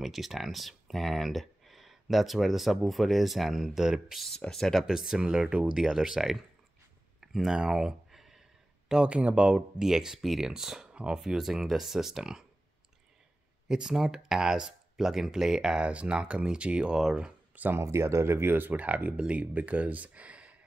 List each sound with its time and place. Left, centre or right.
0.0 s speech: centre
4.2 s speech: centre
4.8 s speech: centre
7.2 s a sound: centre
9.0 s speech: centre
10.9 s a sound: centre
11.1 s speech: centre
13.7 s speech: centre
17.7 s speech: right